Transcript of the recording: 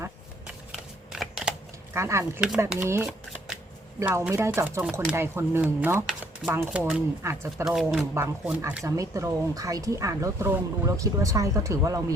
การอ่านคลิปแบบนี้ เราไม่ได้เจาะจงคนใดคนหนึ่งเนาะ บางคนอาจจะตรง บางคนอาจจะไม่ตรง ใครที่อ่านแล้วตรงดูแล้วคิดว่าใช่ก็ถือว่าเรามี